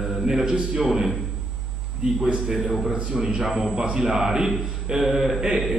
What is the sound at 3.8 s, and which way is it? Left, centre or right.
A man's voice, centre.